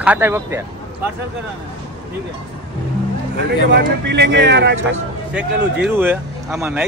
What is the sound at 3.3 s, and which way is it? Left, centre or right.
Speech, right.